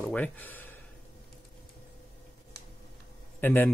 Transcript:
The way. And then